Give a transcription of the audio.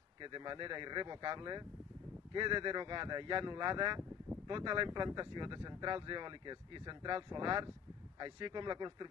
Que de manera irrevocable quede derogada i anul·lada tota la implantació de centrals eòliques i centrals solars, així com la construcció.